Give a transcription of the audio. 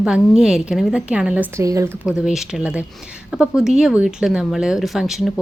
ഭംഗിയായിരിക്കണം. ഇതൊക്കെയാണല്ലോ സ്ത്രീകൾക്ക് പൊതുവേ ഇഷ്ടമുള്ളത്. അപ്പോൾ പുതിയ വീട്ടിൽ നമ്മൾ ഒരു ഫംഗ്ഷന്.